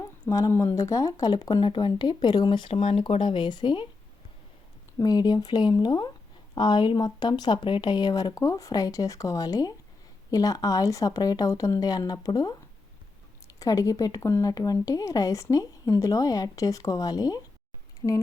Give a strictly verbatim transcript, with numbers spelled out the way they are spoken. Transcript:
మనం ముందుగా కలుపుకున్నటువంటి పెరుగు మిశ్రమాన్ని కూడా వేసి మీడియం ఫ్లేమ్లో ఆయిల్ మొత్తం సపరేట్ అయ్యే వరకు ఫ్రై చేసుకోవాలి. ఇలా ఆయిల్ సపరేట్ అవుతుంది అన్నప్పుడు కడిగి పెట్టుకున్నటువంటి రైస్ని ఇందులో యాడ్ చేసుకోవాలి. నేను.